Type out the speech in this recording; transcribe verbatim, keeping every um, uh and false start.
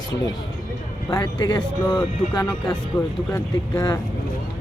বাইরে থেকে আসলো, দোকানও কাজ করে, দোকান থেকে।